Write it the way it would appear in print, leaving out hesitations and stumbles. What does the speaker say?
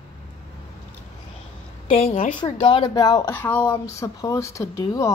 Dang, I forgot about how I'm supposed to do all.